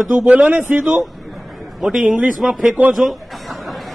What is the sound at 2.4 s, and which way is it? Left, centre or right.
Speech, centre.